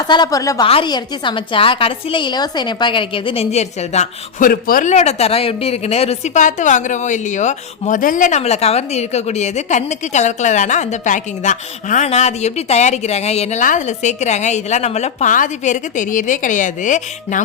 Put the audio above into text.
மசாலா பொருளை வாரி இறைச்சி சமைச்சா கடைசியில் இலவச இணைப்பாக கிடைக்கிறது நெஞ்சு எரிச்சல் தான். ஒரு பொருளோட தரம் எப்படி இருக்குன்னு ருசி பார்த்து வாங்குறோமோ இல்லையோ, முதல்ல நம்மளை கவர்ந்து இழுக்கக்கூடியது கண்ணுக்கு கலர் கலரான அந்த பேக்கிங் தான். ஆனால் அது எப்படி தயாரிக்கிறாங்க, என்னெல்லாம் அதில் சேர்க்குறாங்க, இதெல்லாம் நம்மள பாதி பேருக்கு தெரியறதே கிடையாது.